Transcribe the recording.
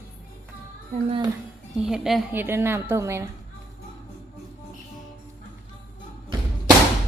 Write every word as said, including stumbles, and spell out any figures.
ไปมานี่เฮ็ดเด้อเฮ็ดเด้อน้ำต้มไหมนะ